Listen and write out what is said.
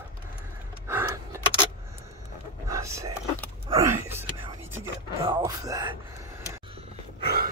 And that's it. Right, so now we need to get that off there.